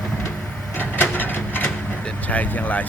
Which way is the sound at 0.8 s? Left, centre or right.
Left.